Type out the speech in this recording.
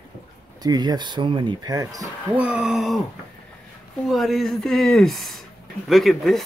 Dude, you have so many pets. Whoa! What is this? Look at this.